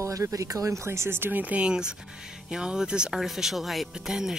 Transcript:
Everybody going places, doing things, you know, all of this artificial light. But then there's